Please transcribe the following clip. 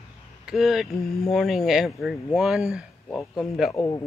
Good morning, everyone. Welcome to Old